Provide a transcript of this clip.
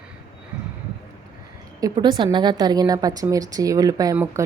ఇప్పుడు సన్నగా తరిగిన పచ్చిమిర్చి, ఉల్లిపాయ ముక్కలు.